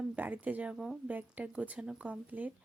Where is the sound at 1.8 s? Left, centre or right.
Centre.